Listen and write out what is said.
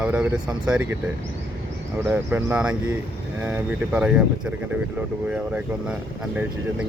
അവരവർ സംസാരിക്കട്ടെ. അവിടെ പെണ്ണാണെങ്കിൽ വീട്ടിൽ പറയുക, അപ്പം ചെറുക്കന്റെ വീട്ടിലോട്ട് പോയി അവരെയൊക്കെ ഒന്ന് അന്വേഷിച്ച്.